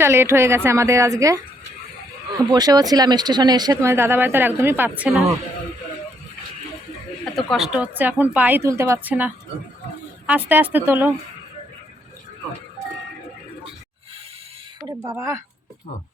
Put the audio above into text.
Late হয়ে গেছে আমাদের আজকে। বসেও ছিলাম স্টেশনে এসে, তোমার দাদাভাই তো আর একদমই পাচ্ছে না, এত কষ্ট হচ্ছে, এখন পাই তুলতে পারছে না। আস্তে আস্তে তোলো। ওরে বাবা।